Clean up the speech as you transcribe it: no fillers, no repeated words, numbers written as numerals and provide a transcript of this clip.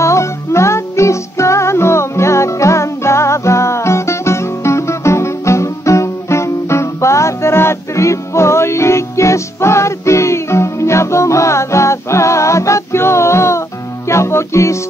Να της κάνω μια καντάδα. Πάτρα, Τρίπολη και Σπάρτη, μια εβδομάδα θα τα πιω κι από εκεί.